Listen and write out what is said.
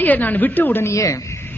நான் விட்ட உடனேயே.